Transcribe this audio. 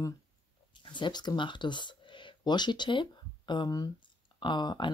Selbstgemachtes Washi-Tape. Eine